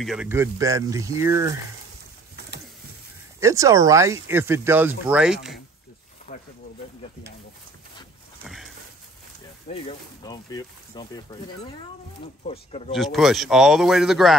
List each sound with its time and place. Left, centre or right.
0.0 s speech: centre
3.3 s speech: centre
6.3 s speech: left
8.5 s a sound: centre
9.7 s speech: centre
12.4 s speech: centre
12.9 s speech: centre